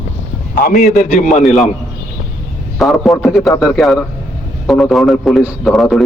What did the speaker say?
আমি এদের জিম্মা নিলাম। তারপর থেকে তাদেরকে আর কোনো ধরনের পুলিশ ধরাধরি।